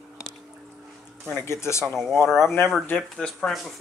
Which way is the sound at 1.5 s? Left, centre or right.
Left.